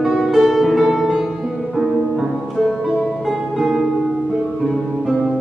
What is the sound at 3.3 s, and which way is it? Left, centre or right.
Music, centre.